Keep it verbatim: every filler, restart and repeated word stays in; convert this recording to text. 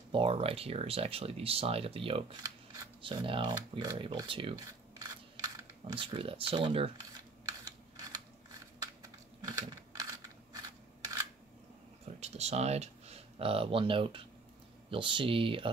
bar right here is actually the side of the yoke. So now we are able to unscrew that cylinder. We can put it to the side. Uh, one note, you'll see